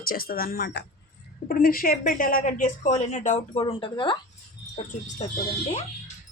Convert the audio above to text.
వచ్చేస్తుంది అనమాట. ఇప్పుడు మీకు షేప్ బెల్ట్ ఎలా కట్ చేసుకోవాలి అనే డౌట్ కూడా ఉంటుంది కదా, ఇక్కడ చూపిస్తా చూడండి.